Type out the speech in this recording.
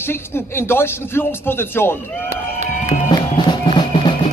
Schichten in deutschen Führungspositionen.